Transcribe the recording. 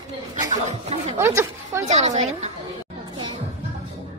오른쪽, 오른쪽. 알아줘야겠다. 어떡해.